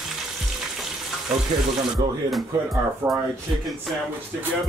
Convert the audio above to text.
Okay, we're gonna go ahead and put our fried chicken sandwich together.